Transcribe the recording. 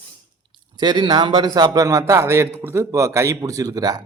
சரி நான் பாட்டு சாப்பிடலான்னு பார்த்தா அதை எடுத்து கொடுத்து இப்போ கை பிடிச்சி இழுக்கிறா.